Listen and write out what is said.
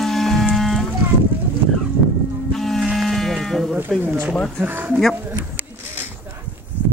Ja, de pinguïns gemaakt. Ja.